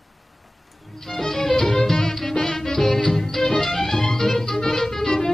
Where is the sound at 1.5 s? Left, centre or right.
Left.